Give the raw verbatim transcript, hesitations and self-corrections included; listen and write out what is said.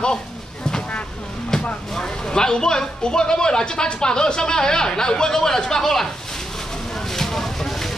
块。来有买有买到买来，这摊一百块，啥物虾啊？来有买到买来一百块来。